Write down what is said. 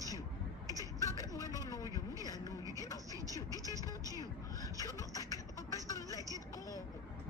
You. It is not people wey don't know you. Me, I know you. It don't fit you. It is not you. You're not that kind of a person. Let it go.